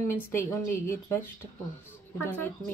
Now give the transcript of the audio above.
Means they only eat vegetables. We don't eat meat.